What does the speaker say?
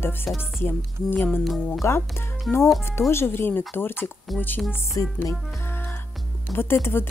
Совсем немного, но в то же время тортик очень сытный. Вот это вот.